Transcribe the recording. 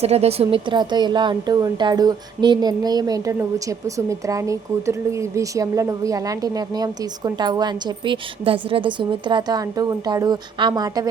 దశరథ సుమిత్రతో ఇలా అంటూ ఉంటాడు. నీ నిర్ణయం ఏంటో నువ్వు చెప్పు సుమిత్ర, నీ కూతురు విషయంలో నువ్వు ఎలాంటి నిర్ణయం తీసుకుంటావు అని చెప్పి దశరథ సుమిత్రతో అంటూ ఉంటాడు. ఆ మాట.